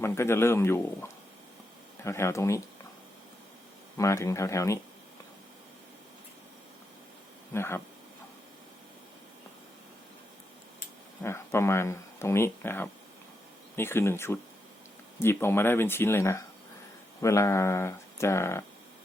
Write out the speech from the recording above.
มันก็จะเริ่มอยู่ แถวๆตรงนี้ มาถึงแถวๆนี้ นะครับ ประมาณตรงนี้นะครับ นี่คือหนึ่งชุด หยิบออกมาได้เป็นชิ้นเลยนะ เวลาจะ